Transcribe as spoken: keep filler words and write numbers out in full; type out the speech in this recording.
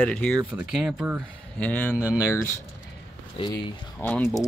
It here for the camper, and then there's a onboard.